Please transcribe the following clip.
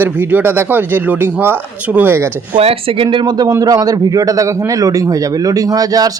ভিডিওটা দেখো যে লোডিং হওয়া শুরু হয়ে গেছে। কয়েক সেকেন্ডের মধ্যে বন্ধুরা আমাদের ভিডিওটা দেখো এখানে লোডিং হয়ে যাবে। লোডিং হয়ে যাওয়ার